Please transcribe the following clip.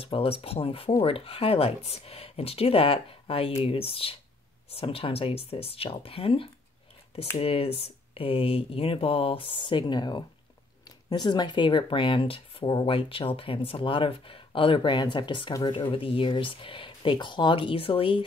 As well as pulling forward highlights. And to do that, sometimes I use this gel pen. This is a Uniball Signo. This is my favorite brand for white gel pens. A lot of other brands I've discovered over the years, they clog easily.